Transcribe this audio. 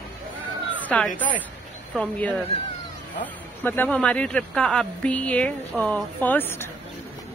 Start from here. मतलब हमारी trip का अब भी ये फर्स्ट।